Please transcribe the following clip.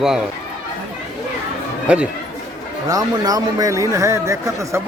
વાહ વાહ. હાજી. રામ નામ મેં લીન હૈ દેખત સબ.